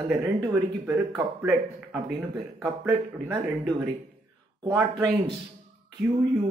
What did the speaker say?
அந்த ரெண்டு வரிக்கு பேர் கப்லெட் அப்படின்னு பேர். கப்லெட் அப்படின்னா ரெண்டு வரி. Quatrains, QUATRAINS.